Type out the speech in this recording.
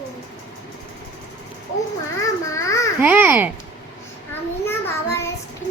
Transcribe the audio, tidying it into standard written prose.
ও মা, মা। হ্যাঁ। আমি না বাবার আইসক্রিম।